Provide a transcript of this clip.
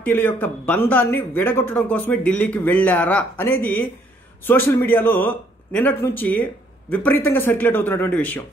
యొక్క బంధాన్ని విడగొట్టడం కోసమే ఢిల్లీకి వెళ్ళారా అనేది సోషల్ మీడియాలో నిన్నటి నుంచి విపరీతంగా సర్క్యులేట్ అవుతున్నటువంటి విషయం.